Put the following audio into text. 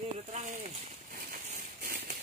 Ini udah terang nih.